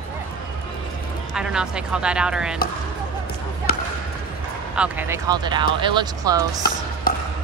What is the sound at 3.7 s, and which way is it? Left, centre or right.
Basketball bounce, left.